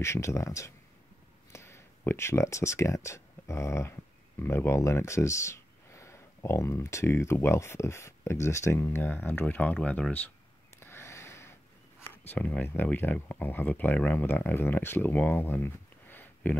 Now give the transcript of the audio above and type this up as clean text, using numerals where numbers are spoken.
To that, which lets us get mobile Linuxes onto the wealth of existing Android hardware there is. So anyway, there we go. I'll have a play around with that over the next little while, and who